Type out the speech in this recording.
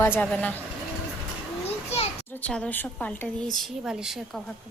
যাবে না। চাদর সব পাল্টে দিয়েছি, বালিশের কভার।